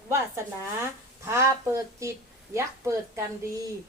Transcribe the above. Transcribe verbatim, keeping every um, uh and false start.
วาสนา ทาเปิดจิต ยะเปิดกันดี